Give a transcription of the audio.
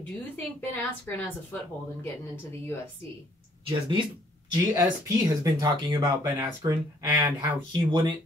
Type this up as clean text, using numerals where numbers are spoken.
Do you think Ben Askren has a foothold in getting into the UFC? GSP has been talking about Ben Askren and how he wouldn't.